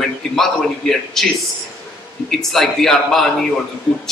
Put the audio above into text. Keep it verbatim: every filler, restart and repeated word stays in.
When in Malta, when you hear Cisk, it's like the Armani or the Gucci.